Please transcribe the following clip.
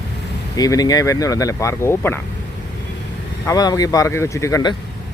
ഈവനിങ്ങായി വരുന്നുള്ളൂ, എന്നാലും പാർക്ക് ഓപ്പണാണ്. അപ്പോൾ നമുക്ക് ഈ പാർക്കൊക്കെ ചുറ്റിക്കണ്ട്.